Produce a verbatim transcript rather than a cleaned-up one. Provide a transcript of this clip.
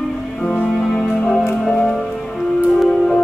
(no speech)